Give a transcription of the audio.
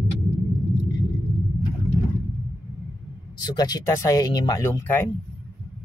Sukacita saya ingin maklumkan.